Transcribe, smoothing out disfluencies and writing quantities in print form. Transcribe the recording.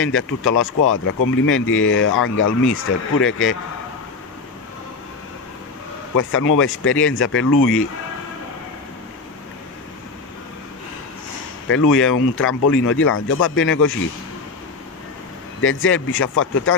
A tutta la squadra, complimenti anche al mister, pure che questa nuova esperienza per lui è un trampolino di lancio, va bene così. De Zerbi ci ha fatto